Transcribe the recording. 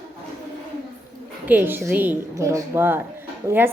केशरी, बरोबर. मग ह्या.